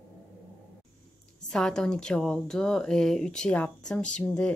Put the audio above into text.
Saat 12 oldu. Ütü yaptım. Şimdi